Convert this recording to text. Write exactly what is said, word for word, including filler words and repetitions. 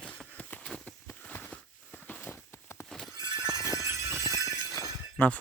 На.